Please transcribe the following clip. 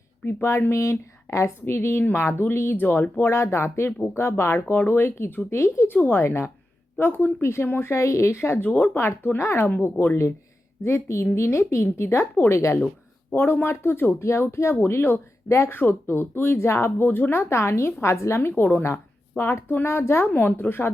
Peppermint, aspirin, মাদুলি, জলপড়া, দাঁতের পোকা বার করো, এ কিছুতেই কিছু হয় না। তখন পিসেমশাই এসা জোর প্রার্থনা আরম্ভ করলেন যে 3 দিনে 3টি দাঁত পড়ে গেল। পরমার্থ চটিয়া উঠিয়া বলিল, দেখ সত্য, তুই যা বোঝো না তা নিয়ে ফাজলামি করো না। প্রার্থনা যা মন্ত্র।